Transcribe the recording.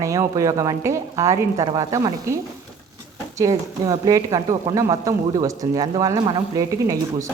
ఏం ఉపయోగం అంటే ఆరిన తర్వాత మనకి ప్లేట్కి అంటుకోకుండా మొత్తం ఊడి వస్తుంది. అందువలన మనం ప్లేట్కి నెయ్యి పూసుకోవాలి.